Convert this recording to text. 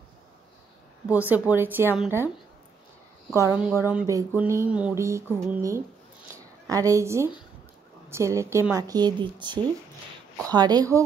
বসে পড়েছি আমরা, গরম গরম বেগুনি, মুড়ি, ঘুগনি। আর এই যে ছেলেকে মাখিয়ে দিচ্ছি, ঘরে হোক।